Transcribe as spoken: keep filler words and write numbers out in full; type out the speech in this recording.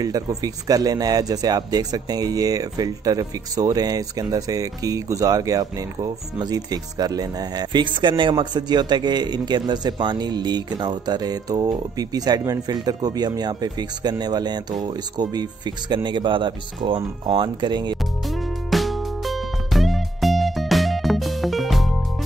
Filter को fix कर लेना है। जैसे आप देख सकते हैं कि ये फिल्टर फिक्स हो रहे हैं, इसके अंदर से की गुजार के आपने इनको मज़ीद फिक्स कर लेना है। फिक्स करने का मकसद ये होता है कि इनके अंदर से पानी लीक ना होता रहे। तो PP sediment filter को भी हम यहाँ पे फिक्स करने वाले हैं। तो इसको भी फिक्स करने के बाद आप इसको हम ऑन करेंगे।